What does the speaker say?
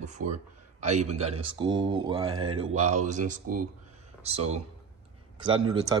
Before I even got in school, or I had it while I was in school. So, because I knew the type.